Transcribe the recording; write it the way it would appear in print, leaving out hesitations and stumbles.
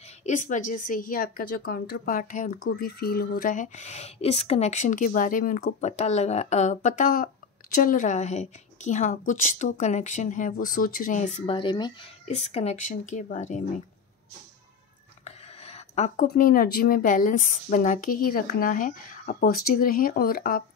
इस वजह से ही आपका जो काउंटर पार्ट है उनको भी फील हो रहा है इस कनेक्शन के बारे में, उनको पता चल रहा है कि हाँ कुछ तो कनेक्शन है, वो सोच रहे हैं इस बारे में, इस कनेक्शन के बारे में। आपको अपनी एनर्जी में बैलेंस बना के ही रखना है, आप पॉजिटिव रहें और आप।